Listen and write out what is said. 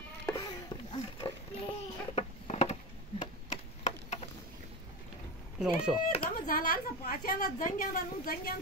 ལོང་ཤོ། ཛ་མ་ཛ་ལ་ས་པ་ཅ་ལ་ཛ་ཉང་ར་ནུ་ཛ་ཉང་